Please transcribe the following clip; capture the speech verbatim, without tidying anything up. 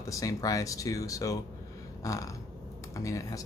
The same price too. So, uh, I mean, it has